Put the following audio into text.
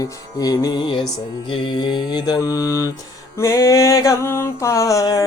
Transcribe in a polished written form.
இனிய சங்கீதம். மேகம்.